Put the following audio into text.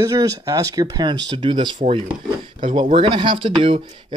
Scissors, ask your parents to do this for you, because what we're going to have to do